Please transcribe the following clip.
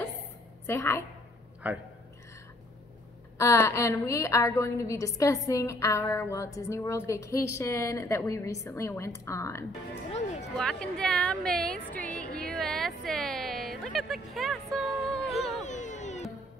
Say hi. Hi. And we are going to be discussing our Walt Disney World vacation that we recently went on. Walking down Main Street, USA. Look at the castle!